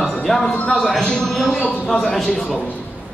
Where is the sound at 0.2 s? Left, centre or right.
Centre.